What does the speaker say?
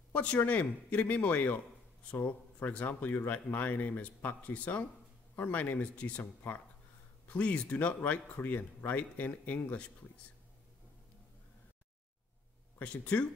What's your name? 이름이 뭐예요? So, for example, you write, my name is Park Jisung, or my name is Jisung Park. Please do not write Korean. Write in English, please. Question 2.